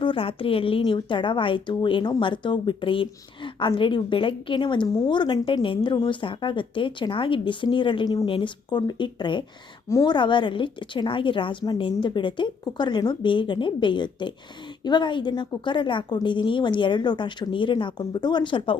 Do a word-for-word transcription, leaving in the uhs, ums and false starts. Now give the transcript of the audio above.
ರಾತ್ರಿಯಲ್ಲಿ ನೀವು ತಡವಾಯಿತು, ಏನೋ ಮರ್ತೋಗ್ಬಿಟ್ರಿ ಅಂದರೆ ನೀವು ಬೆಳಗ್ಗೆನೇ ಒಂದು ಮೂರು ಗಂಟೆ ನೆಂದ್ರೂ ಸಾಕಾಗುತ್ತೆ. ಚೆನ್ನಾಗಿ ಬಿಸಿ ನೀರಲ್ಲಿ ನೀವು ನೆನೆಸ್ಕೊಂಡು ಇಟ್ಟರೆ ಮೂರು ಅವರಲ್ಲಿ ಚೆನ್ನಾಗಿ ರಾಜ್ಮಾ ನೆಂದು ಬಿಡುತ್ತೆ. ಕುಕ್ಕರಲ್ಲೂ ಬೇಗನೆ ಬೇಯುತ್ತೆ. ಇವಾಗ ಇದನ್ನು ಕುಕ್ಕರಲ್ಲಿ ಹಾಕ್ಕೊಂಡಿದ್ದೀನಿ. ಒಂದು ಎರಡು ಲೋಟ ಅಷ್ಟು ನೀರನ್ನು ಹಾಕ್ಕೊಂಡ್ಬಿಟ್ಟು ಒಂದು ಸ್ವಲ್ಪ.